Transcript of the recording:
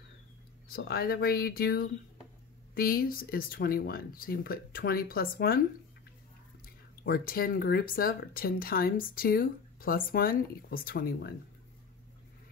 So either way you do these is 21. So you can put 20 plus 1 or 10 groups of, or 10 times 2 plus 1 equals 21.